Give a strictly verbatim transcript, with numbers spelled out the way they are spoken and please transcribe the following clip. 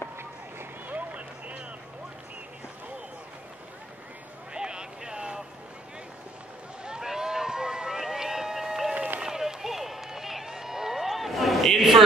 In first.